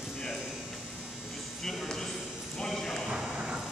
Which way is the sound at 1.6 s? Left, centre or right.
Centre.